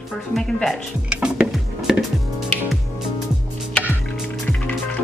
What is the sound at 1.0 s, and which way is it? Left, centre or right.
Music, right.